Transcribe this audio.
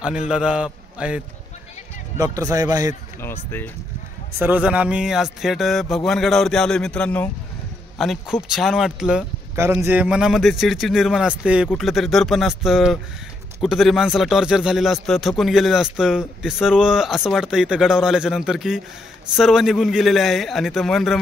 अनिल दादा आहेत, डॉक्टर साहेब आहेत. नमस्ते. सर्वजण आम्ही आज थेट भगवानगडावरती आलोय मित्रांनो आणि खूप छान वाटलं, कारण जे मनामध्ये चिडचिड निर्माण असते, कुठलं तरी दर्पण असतं, कुठंतरी माणसाला टॉर्चर झालेलं असतं, थकून गेलेलं असतं, ते सर्व असं वाटतं इथं गडावर आल्याच्या नंतर की सर्व निघून गेलेले आहे आणि इथं मन.